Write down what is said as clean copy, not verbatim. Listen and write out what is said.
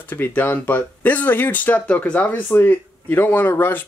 To be done, but this is a huge step though, because obviously you don't want to rush.